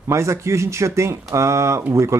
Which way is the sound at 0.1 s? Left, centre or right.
Right.